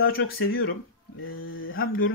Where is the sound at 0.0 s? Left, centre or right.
Left.